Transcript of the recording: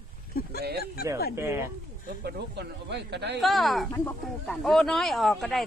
แล้วแต่ ปลาดุกก่อนเอาไว้ก็ได้ ก็ มันบ่คู่กัน โอน้อยออกก็ได้